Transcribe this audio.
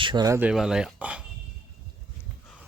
ದೇವಾಲಯ.